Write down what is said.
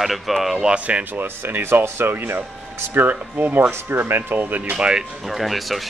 Out of Los Angeles, and he's also, you know, a little more experimental than you might normally associate.